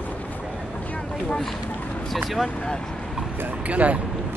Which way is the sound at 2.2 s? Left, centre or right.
Centre.